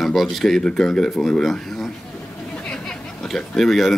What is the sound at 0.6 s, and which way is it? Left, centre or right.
Speech, centre.